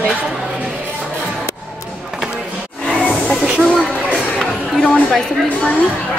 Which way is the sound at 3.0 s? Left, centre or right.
Left.